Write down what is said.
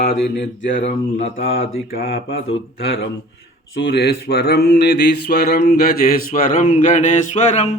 నిర్జరం నతాధికాపదుద్ధరం సురేశ్వరం నిధీశ్వరం గజేశ్వరం గణేశ్వరం.